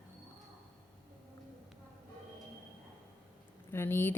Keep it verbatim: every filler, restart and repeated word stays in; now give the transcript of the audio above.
ఇలా నీట్.